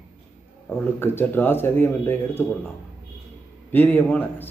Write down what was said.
அவர்களுக்கு சற்று ஆசை அதிகம் என்றே எடுத்துக்கொள்ளலாம். வீரியமான.